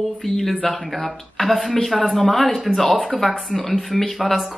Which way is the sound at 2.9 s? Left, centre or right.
Centre.